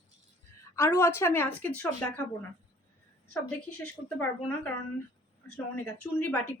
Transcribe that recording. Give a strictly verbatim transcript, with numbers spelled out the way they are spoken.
আরও আছে, আমি আজকে সব দেখাবো না, সব দেখি শেষ করতে পারবো না, কারণ আসলে অনেক আছে। চুনরি বাটিক।